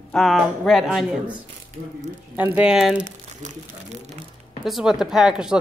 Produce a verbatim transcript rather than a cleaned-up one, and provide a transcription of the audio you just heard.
um, red onions. And then this is what the package looks